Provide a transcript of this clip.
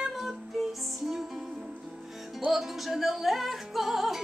Пісню, бо дуже нелегко.